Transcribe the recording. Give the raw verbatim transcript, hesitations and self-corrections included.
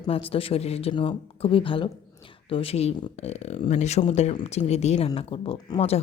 মাছ তো শরীরের জন্য খুবই ভালো, তো সেই মানে সমুদ্রের চিংড়ি দিয়ে রান্না করব, মজা।